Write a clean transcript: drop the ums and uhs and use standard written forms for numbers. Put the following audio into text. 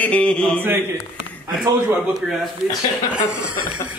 I'll take it. I told you I'd whoop your ass, bitch.